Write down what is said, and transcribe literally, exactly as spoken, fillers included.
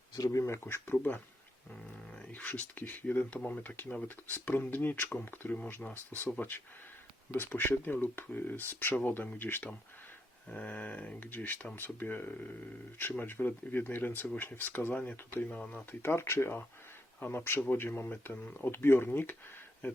Zrobimy jakąś próbę ich wszystkich. Jeden to mamy taki nawet z prądniczką, który można stosować bezpośrednio lub z przewodem gdzieś tam, gdzieś tam sobie trzymać w jednej ręce właśnie wskazanie tutaj na, na tej tarczy, a, a na przewodzie mamy ten odbiornik.